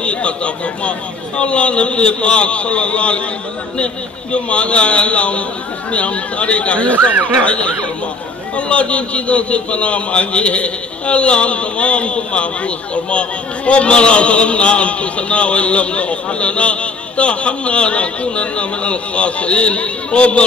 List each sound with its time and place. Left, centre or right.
0.0 s a man's voice: left